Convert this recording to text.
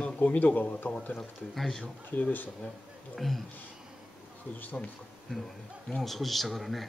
ゴミとかは溜まってなくてないでしょ。綺麗でしたね。うん。掃除したんですか。うん。もう掃除したからね。